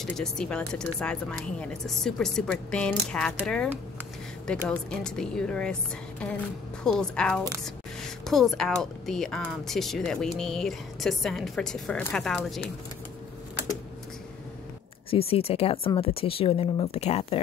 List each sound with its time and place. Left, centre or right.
0.0 s speech: centre
15.0 s speech: left